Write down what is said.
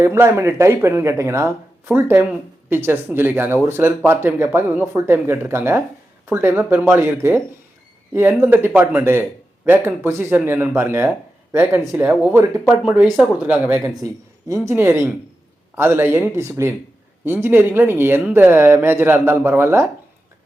Employment type என்னன்னு கேட்டிங்கன்னா, full time டீச்சர்ஸ்னு சொல்லியிருக்காங்க. ஒரு சிலருக்கு பார்ட் டைம் கேட்பாங்க, இவங்க ஃபுல் டைம் கேட்டிருக்காங்க. ஃபுல் டைம் தான் பெரும்பாலும் இருக்குது. எந்தெந்த department, vacant position என்னென்னு பாருங்கள். வேகன்சியில் ஒவ்வொரு டிபார்ட்மெண்ட் வைஸாக கொடுத்துருக்காங்க வேகன்சி. இன்ஜினியரிங், அதில் எனி டிசிப்ளின். இன்ஜினியரிங்கில் நீங்கள் எந்த மேஜராக இருந்தாலும் பரவாயில்ல.